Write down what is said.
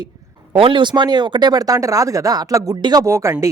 Only Osmania ఒకటే పెడతా అంటే రాదు కదా. అట్లా గుడ్డిగా పోకండి.